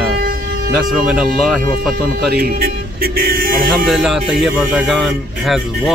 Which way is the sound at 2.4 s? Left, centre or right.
Right.